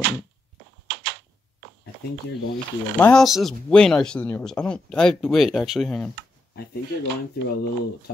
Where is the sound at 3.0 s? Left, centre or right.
Centre.